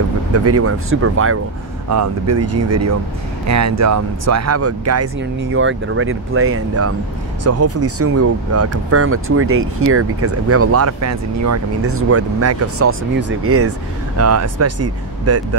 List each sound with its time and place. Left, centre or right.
0.3 s speech: right